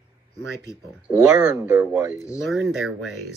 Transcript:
My people. Learn their ways. Learn their ways.